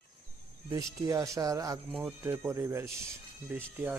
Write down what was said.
বৃষ্টি আসার আগ মুহূর্তের পরিবেশ। বৃষ্টি।